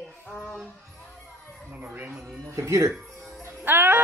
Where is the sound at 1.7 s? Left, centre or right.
Right.